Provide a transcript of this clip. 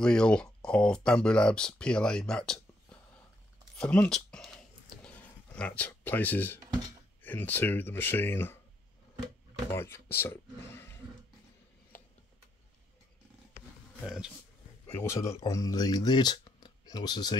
Reel of BambuLab's PLA matte filament that places into the machine like so. And we also look on the lid, you can also see